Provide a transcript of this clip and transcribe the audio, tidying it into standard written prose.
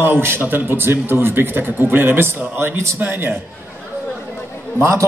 A už na ten podzim to už bych tak jako úplně nemyslel, ale nicméně má to.